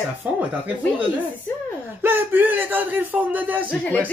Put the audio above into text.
Ça fond, elle est en train de fondre dedans. C'est ça. La bulle est en train de fondre dedans. C'est quoi?